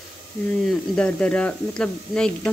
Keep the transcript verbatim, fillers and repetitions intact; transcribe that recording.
दरदरा मतलब ना एकदम।